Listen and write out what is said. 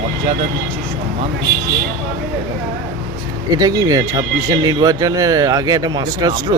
মর্যাদা দিচ্ছে, সম্মান দিচ্ছে এবং এটা কি 26-এর নির্বাচনের আগে একটা মাস্টার স্ট্রোক?